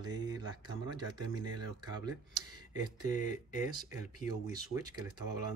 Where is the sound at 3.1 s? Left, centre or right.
Left.